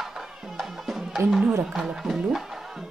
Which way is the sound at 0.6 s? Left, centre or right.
Centre.